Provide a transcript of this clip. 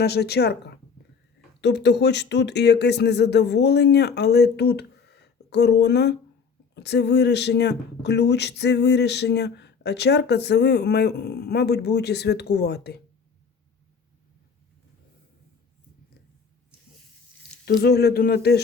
Наша чарка. Тобто, хоч тут і якесь незадоволення, але тут корона — це вирішення, ключ — це вирішення, а чарка — це ви, мабуть, будете святкувати. То з огляду на те,